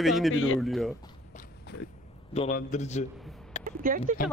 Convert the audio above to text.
Ve yine biri ölüyor. Dolandırıcı. Gerçekten.